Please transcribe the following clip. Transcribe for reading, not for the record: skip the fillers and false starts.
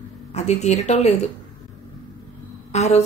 అది తీరటం లేదు. ఆ రోజు.